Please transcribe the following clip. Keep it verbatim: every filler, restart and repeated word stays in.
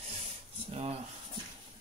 So.